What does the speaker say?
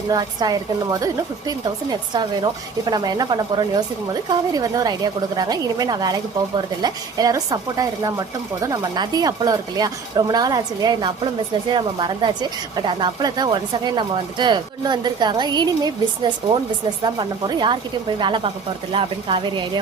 இன்னும் எக்ஸ்ட்ரா இருக்குன்னும் போது இன்னும் 15,000 எக்ஸ்ட்ரா வேணும். இப்போ நம்ம என்ன பண்ண போறோம்னு யோசிக்கும் போது காவேரி வந்து ஒரு ஐடியா கொடுக்குறாங்க. இனிமேல் நான் வேலைக்கு போக போறது இல்லை, எல்லாரும் சப்போர்ட்டா இருந்தால் மட்டும் போதும். நம்ம நதி அப்பளம் இருக்கு இல்லையா, ரொம்ப நாள் ஆச்சு இல்லையா, இந்த அப்பளம் பிஸ்னஸே நம்ம மறந்தாச்சு. பட் அந்த அப்பளத்தை ஒன் செகண்ட் நம்ம வந்துட்டு கொண்டு வந்திருக்காங்க. இனிமே business, own business தான் பண்ண போறோம், யார்கிட்டயும் போய் வேலை பார்க்க போறது இல்லை அப்படின்னு காவேரி ஐடியா.